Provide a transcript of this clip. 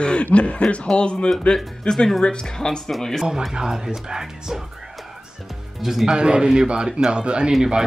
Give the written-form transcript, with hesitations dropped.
There's holes in this thing rips constantly. Oh my god, his back is so gross. Just need I need a new body. No, I need a new body.